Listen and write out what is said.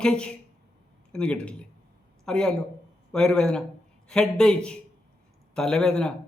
Cake എന്ന് കേട്ടിട്ടില്ലേ? അറിയാമല്ലോ, വയറുവേദന. ഹെഡേക്ക്, തലവേദന.